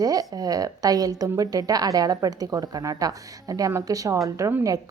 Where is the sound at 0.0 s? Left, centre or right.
Right.